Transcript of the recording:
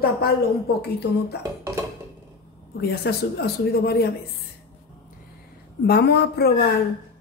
Taparlo un poquito, no tanto, porque ya se ha subido varias veces. Vamos a probar.